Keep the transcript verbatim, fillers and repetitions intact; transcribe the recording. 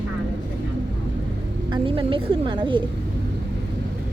อันนี้มันไม่ขึ้นมานะพี่